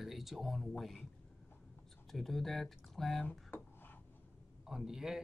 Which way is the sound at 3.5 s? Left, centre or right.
Left.